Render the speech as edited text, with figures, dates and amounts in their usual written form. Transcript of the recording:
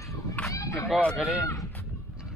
Ko aka re.